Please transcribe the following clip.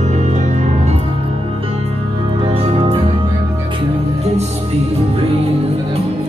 Can this be real?